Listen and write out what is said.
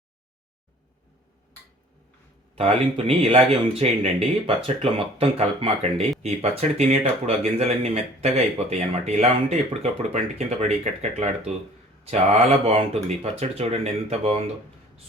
తాలింపుని ఇలాగే ఉంచేయండి, పచ్చట్లో మొత్తం కలపమాకండి. ఈ పచ్చడి తినేటప్పుడు ఆ గింజలన్నీ మెత్తగా అయిపోతాయి అన్నమాట. ఇలా ఉంటే ఎప్పటికప్పుడు పంటి కింద పడి కటకట్లాడుతూ చాలా బాగుంటుంది. పచ్చడి చూడండి ఎంత బాగుందో.